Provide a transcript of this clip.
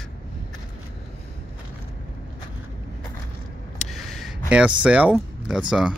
SL, that's a